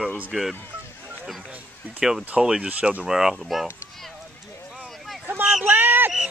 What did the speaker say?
That was good. He came up and totally just shoved him right off the ball. Come on, Black!